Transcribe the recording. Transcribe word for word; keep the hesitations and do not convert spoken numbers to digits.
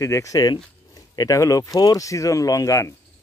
দেখছেন, এটা হলো four season longan.